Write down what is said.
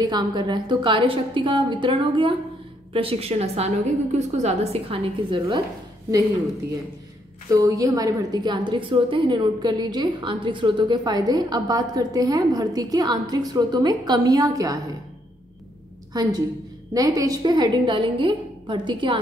काम कर रहा है। तो कार्यशक्ति का वितरण हो गया, प्रशिक्षण आसान हो गया, क्योंकि उसको ज़्यादा सिखाने की ज़रूरत नहीं होती है। तो ये हमारे भर्ती के आंतरिक स्रोत हैं, इन्हें नोट कर लीजिए, आंतरिक स्रोतों के फायदे। अब बात करते हैं भर्ती के आंतरिक स्रोतों में कमियां क्या है। हाँ जी, नए पेज पे हेडिंग डालेंगे भर्ती के।